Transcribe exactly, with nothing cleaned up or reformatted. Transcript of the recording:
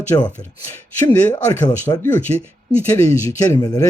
Cevap verin. Şimdi arkadaşlar diyor ki niteleyici kelimelere